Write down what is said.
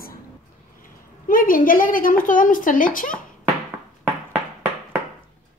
Muy bien, ya le agregamos toda nuestra leche.